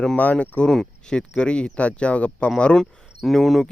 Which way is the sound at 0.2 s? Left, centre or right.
Left.